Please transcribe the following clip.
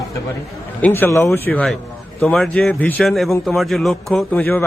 করতে পারি। ইনশাল্লাহ, অবশ্যই ভাই। তোমার যে ভিশন এবং তোমার যে লক্ষ্য, তুমি যেভাবে।